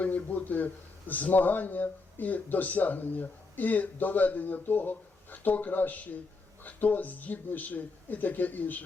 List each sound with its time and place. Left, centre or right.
0.0 s a man's voice: left